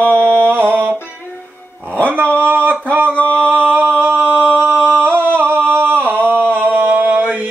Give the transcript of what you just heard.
あなたが。